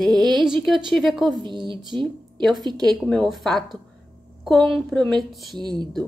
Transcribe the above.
Desde que eu tive a Covid, eu fiquei com meu olfato comprometido.